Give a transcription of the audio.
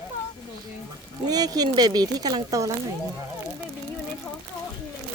นี่คิน baby ที่กำลังโตแล้วหน่อย baby อยู่ในท้องเขา